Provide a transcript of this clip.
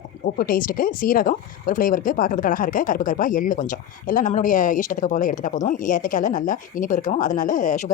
உப்பு டேஸ்ட்டுக்கு, சீரகம் ஒரு ஃப்ளேவருக்கு, பார்க்குறதுக்கு அழகாக இருக்க கருப்பு கருப்பாக எள்ளு கொஞ்சம். எல்லாம் நம்மளுடைய இஷ்டத்துக்கு போல் எடுத்துட்டா போதும். ஏத்தக்காயில் நல்லா இனிப்பு இருக்கும், அதனால் சுகர்.